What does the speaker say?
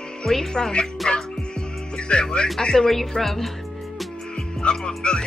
Where you from? You said what? I said, where you from? I'm from Philly.